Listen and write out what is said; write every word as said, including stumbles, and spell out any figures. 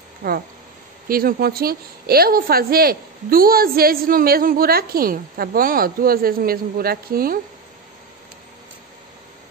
Ó, fiz um pontinho. Eu vou fazer duas vezes no mesmo buraquinho, tá bom? Ó, duas vezes no mesmo buraquinho.